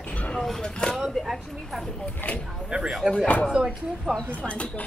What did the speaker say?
Oh, but they actually have it every hour. Every hour. Every hour. So at 2 o'clock we plan to go.